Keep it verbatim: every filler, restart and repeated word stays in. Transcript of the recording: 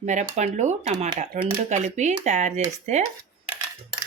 మిరప్పండ్లు టమాటా రెండు కలిపి తయారు చేస్తే.